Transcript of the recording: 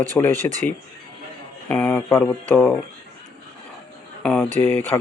চলে এসেছি পার্বত্য যে।